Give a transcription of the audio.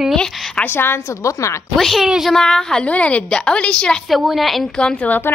منيح عشان تضبط معك. والحين يا جماعة خلونا نبدأ. أول إشي راح تسوونه إنكم تضغطون.